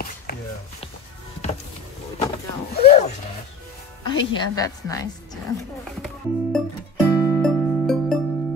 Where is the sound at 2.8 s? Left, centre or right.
Left.